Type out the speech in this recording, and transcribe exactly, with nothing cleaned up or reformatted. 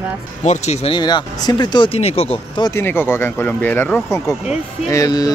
Morchis, vení, mirá. Siempre todo tiene coco. Todo tiene coco acá en Colombia. El arroz con coco. Es cierto. El